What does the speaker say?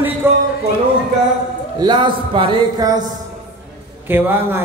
Público conozca las parejas que van a